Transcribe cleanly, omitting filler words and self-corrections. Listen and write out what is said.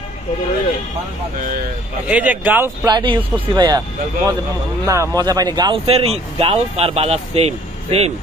এই যে Gulf pride use করছি ভাইয়া, না মজা পাইনি। গালফ আর বাজাজ সেম সেম।